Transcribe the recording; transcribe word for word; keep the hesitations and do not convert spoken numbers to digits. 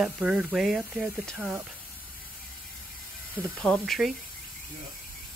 That bird way up there at the top of the palm tree. Yeah.